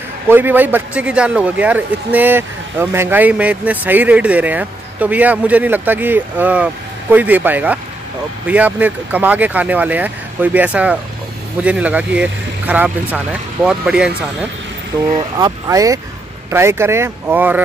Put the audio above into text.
कोई भी भाई बच्चे की जान लोगे यार, इतने महंगाई में इतने सही रेट दे रहे हैं, तो भैया मुझे नहीं लगता कि कोई दे पाएगा। भैया अपने कमा के खाने वाले हैं, कोई भी ऐसा मुझे नहीं लगा कि ये ख़राब इंसान है, बहुत बढ़िया इंसान है। तो आप आए, ट्राई करें और।